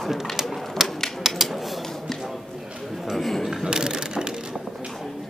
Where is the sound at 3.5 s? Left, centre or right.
Right.